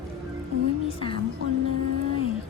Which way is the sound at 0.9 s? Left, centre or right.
Centre.